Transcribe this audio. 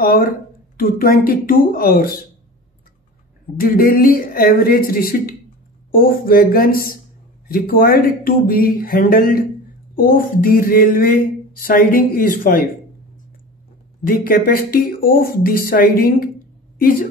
Hour to 22 hours. The daily average receipt of wagons required to be handled off the railway siding is 5. The capacity of the siding is